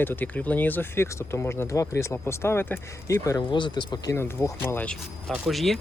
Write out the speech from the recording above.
Тут є кріплення Isofix, тобто можна два крісла поставити і перевозити спокійно двох малеч. Також є.